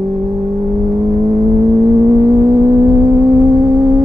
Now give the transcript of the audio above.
(no speech)